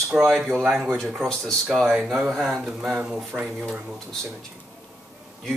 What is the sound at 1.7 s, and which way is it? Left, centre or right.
Speech, centre.